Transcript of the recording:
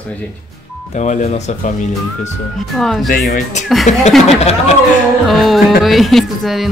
Gente. Então olha a nossa família aí, pessoal. Lógico. Deem oi. Oi. Se quiserem.